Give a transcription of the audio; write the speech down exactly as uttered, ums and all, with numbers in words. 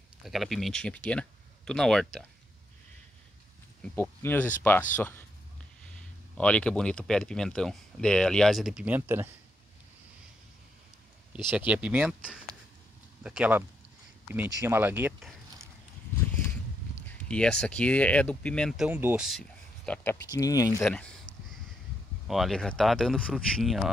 Aquela pimentinha pequena. Tudo na horta. Em pouquinhos espaços, ó. Olha que bonito o pé de pimentão. De, aliás, é de pimenta, né? Esse aqui é pimenta. Daquela pimentinha malagueta. E essa aqui é do pimentão doce. Tá, tá pequenininho ainda, né? Olha, já tá dando frutinha, ó.